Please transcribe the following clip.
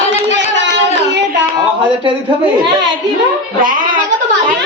আমার 1000 টাকা দিতে হবে। হ্যাঁ, দিয়ে দাও।